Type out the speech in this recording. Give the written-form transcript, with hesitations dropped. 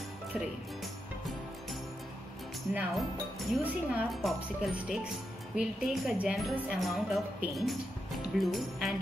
3. Now, using our popsicle sticks, we'll take a generous amount of paint, blue and